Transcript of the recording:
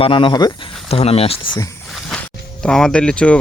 বানানো হবে তখন আমি আসতেছি। তো আমাদের লিচু।